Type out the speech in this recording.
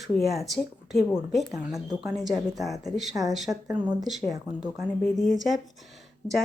শুয়ে আছে, উঠে পড়বে, কেননা দোকানে যাবে তাড়াতাড়ি, 7:30টার মধ্যে সে এখন দোকানে বেরিয়ে যাবে। যাই।